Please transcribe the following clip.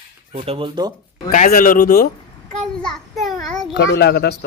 खोटं बोलतो. काय झालं रुदू? कडू लागत असतो.